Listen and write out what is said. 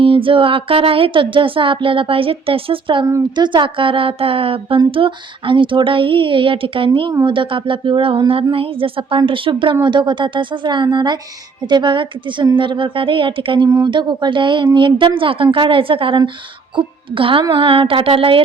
जो आकार आहे तो जसा आपल्याला पाहिजे तसंच तोच आकार आता बनतो आणि थोडाही या ठिकाणी मोदक आपला पिवळा होणार नाही. जसा पांढरा शुभ्र मोदक होता तसाच राहणार आहे. ते बघा किती सुंदर प्रकारे या ठिकाणी मोदक उकळले आहे आणि एकदम झाकण काढायचं, कारण खूप घाम हा ताटाला येईल.